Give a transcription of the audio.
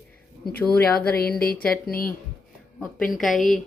ಒಂಚೂರು ಯಾವ್ದಾರು ಹಿಂಡಿ, ಚಟ್ನಿ, ಉಪ್ಪಿನಕಾಯಿ.